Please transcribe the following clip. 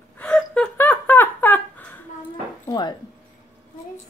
Mama. What? What is